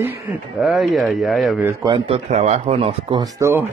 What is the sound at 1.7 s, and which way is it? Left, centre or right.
Speech, centre.